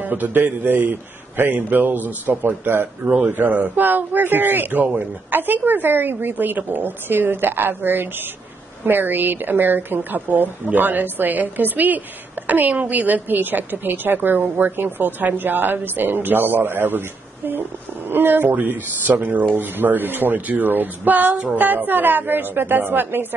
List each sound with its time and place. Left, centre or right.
0.0 s speech: right
18.1 s speech: right